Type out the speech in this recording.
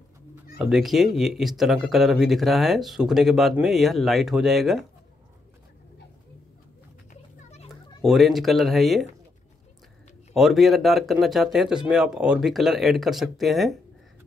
अब देखिए ये इस तरह का कलर अभी दिख रहा है, सूखने के बाद में यह लाइट हो जाएगा। ऑरेंज कलर है ये। और भी अगर डार्क करना चाहते हैं तो इसमें आप और भी कलर ऐड कर सकते हैं।